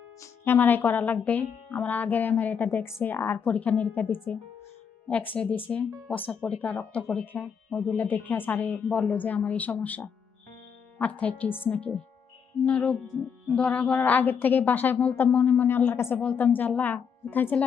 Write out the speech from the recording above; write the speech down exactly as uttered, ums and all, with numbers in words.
MRI করা লাগবে। আমার আগের এমআরআইটা দেখছে আর পরীক্ষা নিরীক্ষা দিছে, এক্স রে দিছে, প্রস্রাব পরীক্ষা, রক্ত পরীক্ষা, ওইগুলো দেখে স্যারে বললো যে আমার এই সমস্যা, আর্থ্রাইটিস নাকি না। রোগ ধরা পড়ার আগের থেকে বাসায় বলতাম, মনে মনে আল্লাহর কাছে বলতাম যে আল্লাহ কোথায় ছিল।